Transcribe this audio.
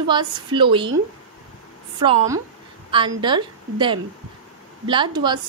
Was flowing from under them. Blood was